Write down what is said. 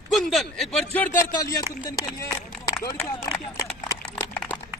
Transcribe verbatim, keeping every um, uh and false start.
कुंदन। एक बार जोरदार तालियां कुंदन के लिए। दौड़ के आ, दौड़ के आ।